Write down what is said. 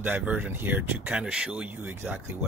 Diversion here to kind of show you exactly what